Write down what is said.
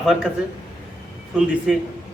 আমার কাছে ফোন দিছে।